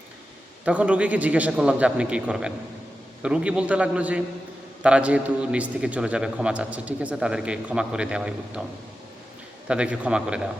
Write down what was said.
তখন রোগীকে জিজ্ঞাসা করলাম যে আপনি কী করবেন? তো রোগী বলতে লাগলো যে তারা যেহেতু নিজ থেকে চলে যাবে, ক্ষমা চাচ্ছে, ঠিক আছে, তাদেরকে ক্ষমা করে দেওয়াই উত্তম, তাদেরকে ক্ষমা করে দেওয়া।